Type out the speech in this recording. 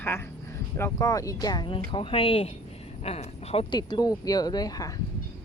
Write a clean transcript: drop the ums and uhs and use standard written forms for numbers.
ค่ะ แล้วก็อีกอย่างหนึ่งเขาให้ เขาติดลูกเยอะด้วยค่ะ